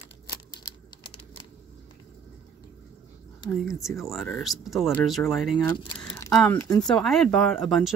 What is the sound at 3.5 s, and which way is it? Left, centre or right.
Speech, centre.